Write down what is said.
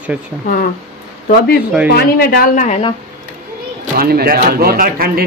अच्छा। हाँ, तो अभी पानी में डालना है ना। पानी में डाल बोतल ठंडी।